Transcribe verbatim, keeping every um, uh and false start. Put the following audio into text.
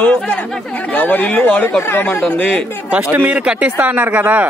ఎవరిల్లు వాడు కట్టుకోమంటుంది. ఫస్ట్ మీరు కట్టిస్తా అన్నారు కదా.